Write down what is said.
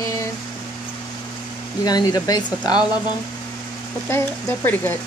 And you're going to need a base with all of them, but they're pretty good.